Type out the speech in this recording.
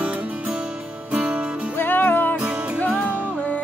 Where are you going?